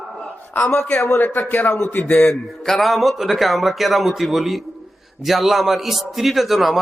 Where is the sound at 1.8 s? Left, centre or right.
Left.